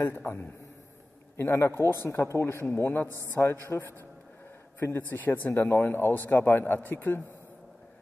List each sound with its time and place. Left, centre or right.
0.2 s speech: left
1.3 s speech: left
2.0 s speech: left
2.7 s speech: left
4.8 s speech: left
5.2 s speech: left